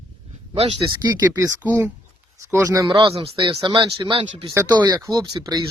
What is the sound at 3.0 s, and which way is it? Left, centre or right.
Speech, right.